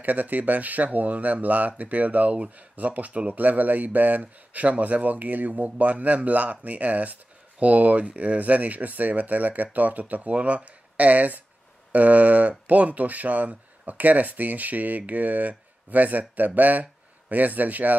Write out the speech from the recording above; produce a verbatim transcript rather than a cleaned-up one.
Cselekedetében sehol nem látni, például az apostolok leveleiben, sem az evangéliumokban nem látni ezt, hogy zenés összejöveteleket tartottak volna. Ez ö, pontosan a kereszténység vezette be, vagy ezzel is el.